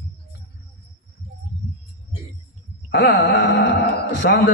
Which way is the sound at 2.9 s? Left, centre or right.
Left.